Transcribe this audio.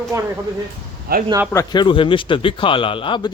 કોણ છે ખબર છે? આજના આપણા ખેડૂ છે મિસ્ટર ભીખાલાલ. આ બધી.